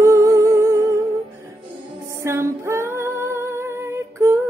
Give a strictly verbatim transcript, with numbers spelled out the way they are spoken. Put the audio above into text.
Sampai ku.